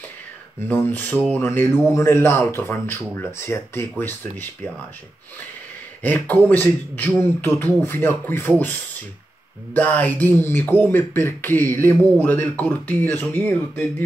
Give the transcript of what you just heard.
Non sono né l'uno né l'altro, fanciulla, se a te questo dispiace. È come se giunto tu fino a qui fossi. Dai, dimmi come e perché le mura del cortile sono irte e di